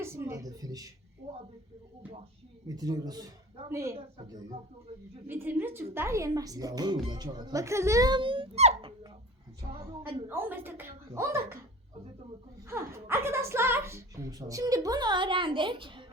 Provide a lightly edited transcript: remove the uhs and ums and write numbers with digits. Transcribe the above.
Şimdi. Hadi finish. Bitiriyoruz. Neyi? Videoyu. Bitirmiş, çok daha yeni başladık. Ya olur mu? Çok atar. Bakalım. Hadi 15 dakika. 10 dakika. Ha, arkadaşlar. Şimdi sonra. Şimdi bunu öğrendik.